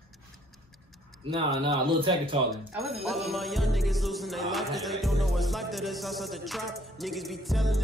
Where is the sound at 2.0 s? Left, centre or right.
Centre.